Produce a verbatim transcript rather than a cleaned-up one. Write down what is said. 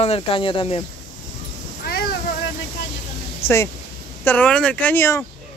El caño también. A él le robaron el caño también. Sí. ¿Te robaron el caño?